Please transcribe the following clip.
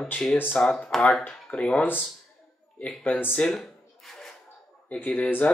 6, 7, 8 crayons, एक pencil, एक eraser.